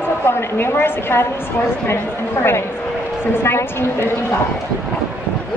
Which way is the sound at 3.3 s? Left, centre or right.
Left.